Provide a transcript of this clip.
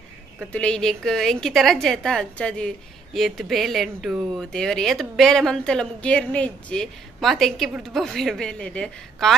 ಕತ್ತುಲೆ ಇನೇಕ್ ಎಂಕಿತ ರಜೆ ಆಯ್ತಾ ಅಂಚಾದಿ ಏತ್ ಬೇಲೆ ಉಂಟು ದೇವರೇ, ಏತ್ ಬೇಲೆ ಮಂತೆಲ್ಲ ಮುಗಿಯರ್ನೇ ಇಜ್ಜಿ ಮಾತ ಎಂಕೆ ಬಿಡ್ದು ಬೋಪೇರು ಬೇಲೆನೆ.